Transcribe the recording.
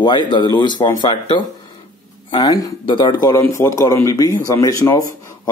Y, the lowest form factor, and the third column, fourth column will be summation of